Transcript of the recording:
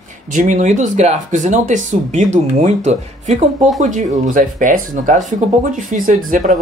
Diminuído os gráficos e não ter subido muito, fica um pouco de os FPS no caso, fica um pouco difícil eu dizer para